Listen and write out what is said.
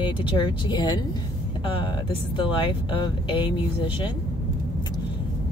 To church again. This is the life of a musician.